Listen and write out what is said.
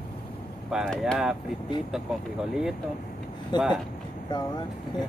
Para allá, frititos con frijolitos. Va. Cabal.